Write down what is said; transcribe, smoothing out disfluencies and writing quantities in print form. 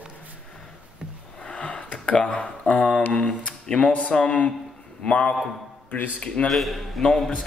Така, имал съм малко близки, нали, много близки.